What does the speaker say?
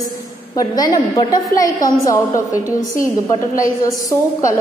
But when a butterfly comes out of it, you see the butterflies are so colorful.